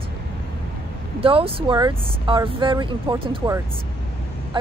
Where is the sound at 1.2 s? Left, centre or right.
Centre.